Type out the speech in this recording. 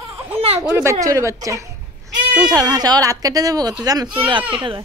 ওরে বাচ্চা, ওরে বাচ্চা, চুল ছাড়ো না, ওর হাত কেটে যাবো, তুই জানো চুলে হাত কেটে যায়।